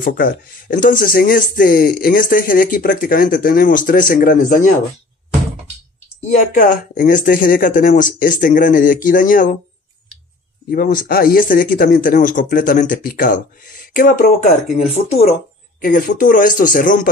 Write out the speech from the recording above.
Enfocar. Entonces en este eje de aquí prácticamente tenemos tres engranes dañados. Y acá, en este eje de acá tenemos este engrane de aquí dañado. Y vamos, y este de aquí también tenemos completamente picado. ¿Qué va a provocar? Que en el futuro esto se rompa.